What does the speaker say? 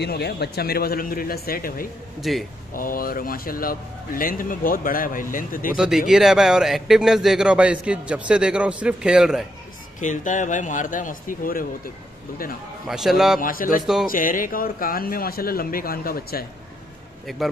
दिन हो गया बच्चा मेरे पास अल्हम्दुलिल्लाह सेट है भाई। जी। और माशाल्लाह लेंथ में बहुत बड़ा है भाई, लेंथ वो तो दिख ही रहा है भाई, और एक्टिवनेस देख रहा हूँ भाई इसकी, जब से देख रहा हूँ सिर्फ खेल रहा है, खेलता है भाई, मारता है, मस्ती खोर है वो तो बोलते ना माशाल्लाह। माशाल्लाह दोस्तों चेहरे का और कान में माशाल्लाह लंबे कान का बच्चा है। एक बार।